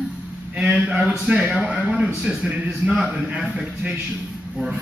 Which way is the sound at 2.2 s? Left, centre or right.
Centre.